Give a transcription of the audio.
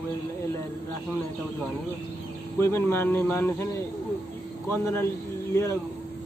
यसलाई राखौँ न यताउति भनेको कोही पनि मान्ने छैन। कन्दना लिएर।